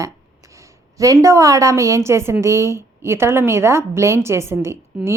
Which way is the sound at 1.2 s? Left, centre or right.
Right.